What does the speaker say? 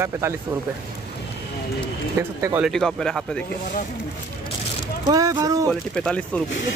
4500 रुपये। देख सकते हैं क्वालिटी को आप मेरे हाथ में देखिए, क्वालिटी 4500 रुपये।